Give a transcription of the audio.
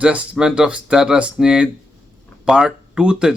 Adjustment of status নিয়ে part 2-তে।